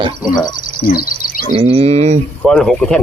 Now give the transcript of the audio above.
อืม เพราะหกแท่น